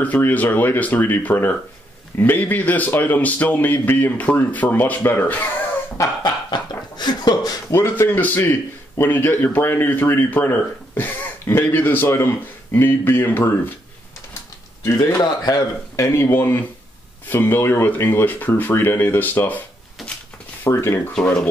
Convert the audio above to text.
3 is our latest 3D printer. Maybe this item still need be improved for much better. What a thing to see when you get your brand new 3D printer. Maybe this item need be improved. Do they not have anyone familiar with English proofread any of this stuff? Freaking incredible.